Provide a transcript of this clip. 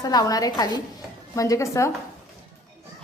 असं लावणार आहे खाली, म्हणजे कसं.